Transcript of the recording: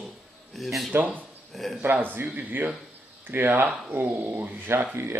Isso. Então, o Brasil devia criar, já que